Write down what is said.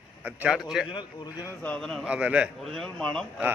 Original സാധനമാണ്. അതല്ലേ? Original മണം.